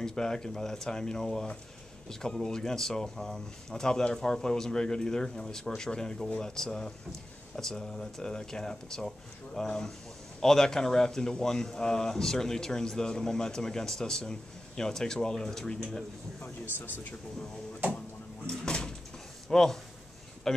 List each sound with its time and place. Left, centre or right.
0.0 s speech: centre
16.4 s speech: left
18.5 s door: centre
19.5 s speech: centre